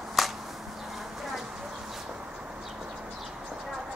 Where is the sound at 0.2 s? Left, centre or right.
Centre.